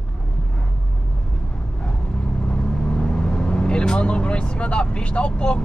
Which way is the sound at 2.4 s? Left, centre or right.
Left.